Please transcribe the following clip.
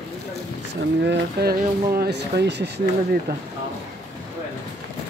Saan kaya yung mga spices nila dito?